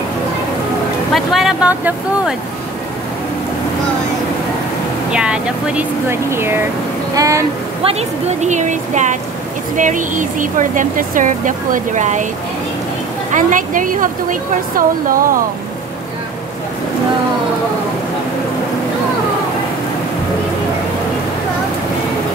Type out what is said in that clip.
But what about the food? Good. Yeah, the food is good here. And what is good here is that it's very easy for them to serve the food, right? Unlike there, you have to wait for so long. No.